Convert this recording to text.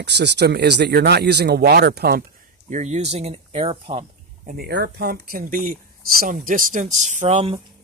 System is that you're not using a water pump, you're using an air pump. And the air pump can be some distance from